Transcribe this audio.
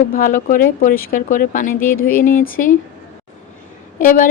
খুব ভালো করে পরিষ্কার করে পানি দিয়ে ধুয়ে নিয়েছি। এবার।